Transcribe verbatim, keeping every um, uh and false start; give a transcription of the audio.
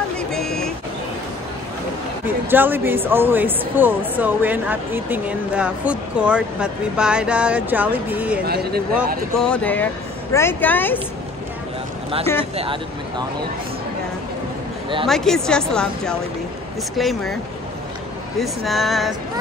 Jollibee. Jollibee is always full, so we end up eating in the food court, but we buy the Jollibee and then we walk to go there. Right, guys? Yeah. Imagine if they added McDonald's. Yeah. They added My kids just love Jollibee. Disclaimer, this is not.